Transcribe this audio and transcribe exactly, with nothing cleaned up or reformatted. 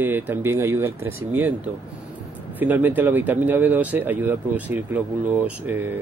También ayuda al crecimiento. Finalmente, la vitamina B doce ayuda a producir glóbulos eh,